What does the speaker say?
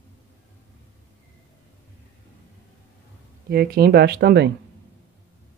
E aqui embaixo também.